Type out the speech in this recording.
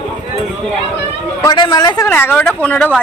কটায় মেলা এসে এখন 11টা 15।